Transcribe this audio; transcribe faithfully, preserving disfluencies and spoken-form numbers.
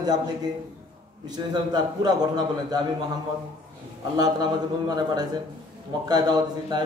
যে আপনি কি? বিশ্বনবী তার পুরা ঘটনা বললেন যে আমি মোহাম্মদ, আল্লাহ তাআলা আমাকে নবী বানায় পাঠাইছেন, মক্কায় দাওয়াত দিয়েছি, তাই।